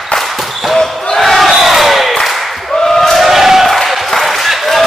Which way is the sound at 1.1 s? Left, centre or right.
Centre.